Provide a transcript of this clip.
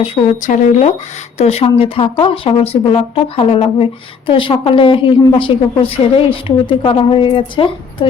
শুভেচ্ছা রইল। তো সঙ্গে থাকো, আশা করছি ব্লগটা ভালো লাগবে। তো সকালে বাসি কাপড় ছেড়ে ইষ্টভৃতি করা হয়ে গেছে। তো।